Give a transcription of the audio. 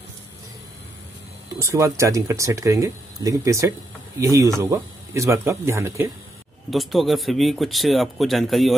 तो उसके बाद charging cut set करेंगे, लेकिन पेज सेट यही यूज़ होगा, इस बात का आप ध्यान रखें। दोस्तों अगर फिर भी कुछ आपको जानकारी और